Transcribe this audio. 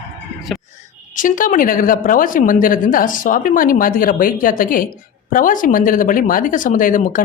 ಚಿಂತಾಮಣಿ ನಗರದ ಪ್ರವಾಸಿ ಮಂದಿರದಿಂದ ಸ್ವಾಭಿಮಾನಿ ಮಾದಿಗರ ಬೈಕ್ ಜಾಥಾಗೆ ಪ್ರವಾಸಿ ಮಂದಿರದ ಬಳಿ ಮಾದಿಗ ಸಮುದಾಯದ ಮುಖಂಡ.